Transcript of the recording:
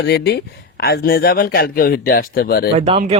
Ready, আজ নিয়ে যাবেন, কালকেও হিটে আসতে পারে। ভাই দাম কেমন?